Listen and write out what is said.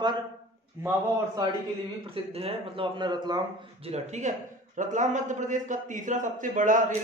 पर मावा और साड़ी के लिए भी प्रसिद्ध है, मतलब अपना रतलाम जिला, ठीक है। रतलाम मध्य प्रदेश का तीसरा सबसे बड़ा।